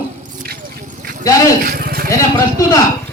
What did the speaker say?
ત્યારે એને પ્રસ્તુતા.